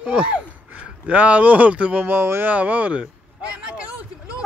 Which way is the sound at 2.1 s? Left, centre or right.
Right.